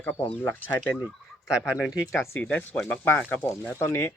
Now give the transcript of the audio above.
ครับผมหลักชัยเป็นอีกสายพันธุ์หนึ่งที่กัดสีได้สวยมากๆครับผมนะต้นนี้